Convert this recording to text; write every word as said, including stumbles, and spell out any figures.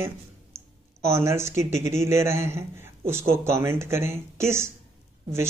Honours की degree ले रहे हैं उसको कमेंट करें, किस।